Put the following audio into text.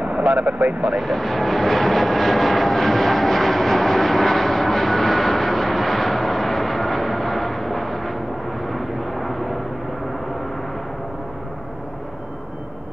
Line up and wait 18 left.